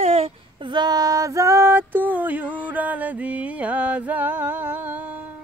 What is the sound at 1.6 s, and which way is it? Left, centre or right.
Mantra, right.